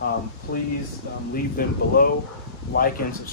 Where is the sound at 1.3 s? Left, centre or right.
Left.